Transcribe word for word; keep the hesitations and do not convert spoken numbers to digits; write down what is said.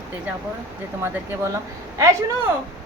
যাব যে তোমাদেরকে বললাম। এই শুনো।